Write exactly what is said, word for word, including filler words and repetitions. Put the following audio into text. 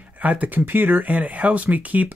at the computer, and it helps me keep